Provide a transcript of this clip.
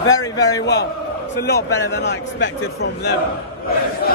Very, very well. It's a lot better than I expected from them.